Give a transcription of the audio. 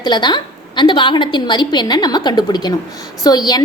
தான் அந்த வாகனத்தின் மதிப்பு என்னன்னு நம்ம கண்டுபிடிக்கணும். ஸோ என்.